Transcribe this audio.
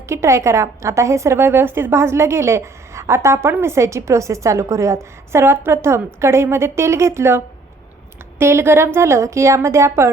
नक्की ट्राय करा. आता हे सर्व व्यवस्थित भाजलं गेलं. आता आपण मिसळची प्रोसेस चालू करूयात. सर्वात प्रथम कढईमध्ये तेल घेतलं. तेल गरम झालं की यामध्ये आपण